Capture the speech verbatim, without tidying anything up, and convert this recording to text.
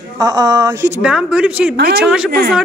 Aa, hiç ben böyle bir şey ne çarşı pazar.